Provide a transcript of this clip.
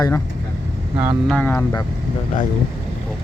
เนาะ งานหน้างานแบบได้อยู่